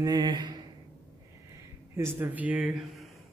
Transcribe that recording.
There is the view.